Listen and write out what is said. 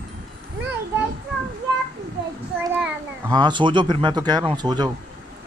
मैं इधर सोऊंगी, आप इधर सो जाना। हाँ सो जाओ फिर, मैं तो कह रहा हूँ सो जाओ।